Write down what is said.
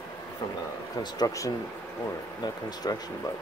From construction, or not construction, but